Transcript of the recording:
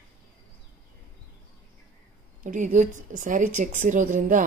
ನೋಡಿ, ಇದು ಸ್ಯಾರಿ ಚೆಕ್ಸ್ ಇರೋದ್ರಿಂದ.